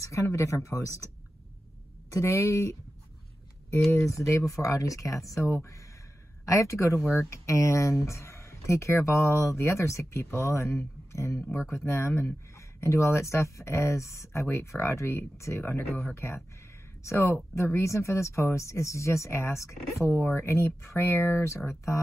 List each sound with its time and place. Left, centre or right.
0.0 s speech: left
2.0 s speech: left
4.3 s speech: left
17.0 s speech: left
21.6 s speech: left